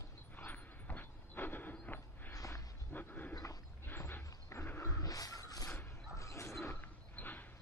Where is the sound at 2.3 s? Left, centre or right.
Left.